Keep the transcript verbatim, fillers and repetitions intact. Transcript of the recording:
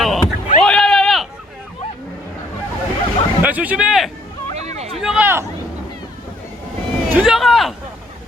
어, 야야야! 야, 조심해! 준영아! 준영아!